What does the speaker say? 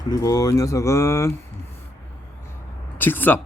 그리고 이 녀석은 직삽.